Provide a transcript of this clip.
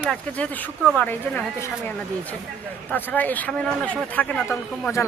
আজকে যেহেতু শুক্রবার, এই জন্য হয়তো শামিয়ানা দিয়েছে। তাছাড়া এই শামিয়ানা অনেক সময় থাকে না, তখন খুব মজা।